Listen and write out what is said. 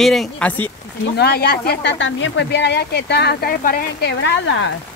Miren, así. Y no, allá sí está también, pues viera allá que está, acá se parecen quebradas.